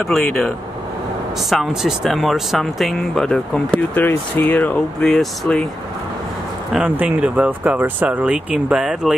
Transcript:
Probably the sound system or something, but the computer is here obviously. I don't think the valve covers are leaking badly.